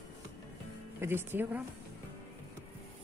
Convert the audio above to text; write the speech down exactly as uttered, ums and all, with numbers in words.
По десять евро.